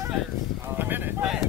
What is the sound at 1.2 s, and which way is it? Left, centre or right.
Speech, centre.